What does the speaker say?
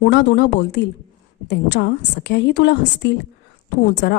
उणं दुणं बोलतील, त्यांच्या सख्याही तुला हसतील. तू जरा.